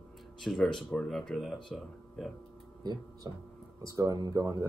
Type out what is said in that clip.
She was very supportive after that. So, yeah. Yeah, so let's go ahead and go on to the